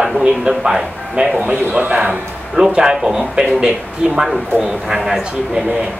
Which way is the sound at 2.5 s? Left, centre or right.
Centre.